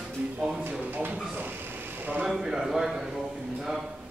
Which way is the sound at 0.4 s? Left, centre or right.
Centre.